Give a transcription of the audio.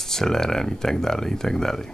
Bestsellerem i tak dalej, i tak dalej.